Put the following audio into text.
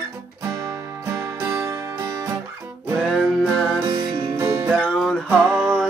When I feel down hard.